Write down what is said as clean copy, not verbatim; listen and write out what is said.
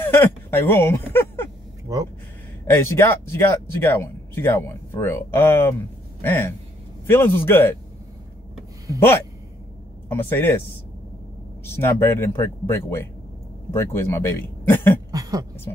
Like, boom. Well, hey, she got one. She got one for real. Man, Feelings was good, but I'm gonna say this: it's not better than Breakaway. Breakaway is my baby. That's my